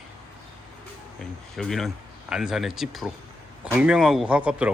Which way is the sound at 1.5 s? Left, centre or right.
Centre.